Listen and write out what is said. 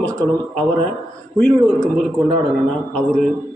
மக்களும் அவரை உயிரோடு இருக்கும்போது கொண்டாடலைன்னா அவர்.